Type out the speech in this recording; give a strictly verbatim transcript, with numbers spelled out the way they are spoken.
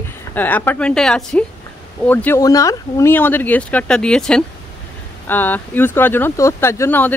অ্যাপার্টমেন্টে আছি, ওর যে ওনার উনি আমাদের গেস্ট কার্ডটা দিয়েছেন ইউজ করার জন্য, তো তার জন্য আমাদের।